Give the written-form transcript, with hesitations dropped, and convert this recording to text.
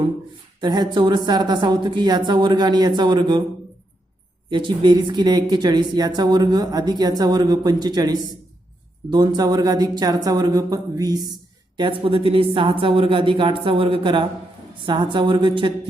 तर ह्या चौरसचा अर्थ असा होतो की याचा वर्ग आणि याचा वर्ग याची बेरीज केली आहे 41, याचा वर्ग अधिक याचा वर्ग 45, 2चा वर्ग अधिक 4चा वर्ग 20. त्याच पद्धतीने 6चा वर्ग अधिक 8चा वर्ग करा, 6चा वर्ग 36.